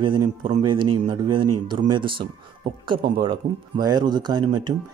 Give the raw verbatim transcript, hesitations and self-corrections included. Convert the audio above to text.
വേദനയും പുറം വേദനയും നടുവേദനയും ദുർമേധസ്സും ഒക്കെ പമ്പ കടക്കും. വയറൊതുക്കാനും മറ്റും.